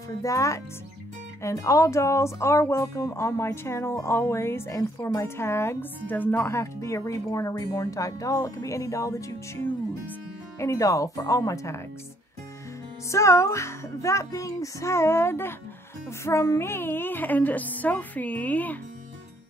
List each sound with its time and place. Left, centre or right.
0.2 s speech: left
6.5 s speech: left
10.6 s speech: left
13.1 s a woman's voice: left